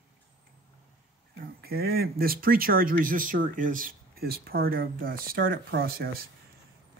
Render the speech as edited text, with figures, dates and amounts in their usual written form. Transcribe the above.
Okay, this precharge resistor is part of the startup process.